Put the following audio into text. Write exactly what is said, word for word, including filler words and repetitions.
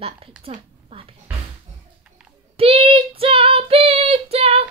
Buy pizza. Buy pizza. Pizza, pizza.